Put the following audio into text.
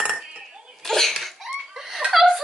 I was